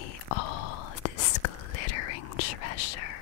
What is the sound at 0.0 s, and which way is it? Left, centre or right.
Whispering, left.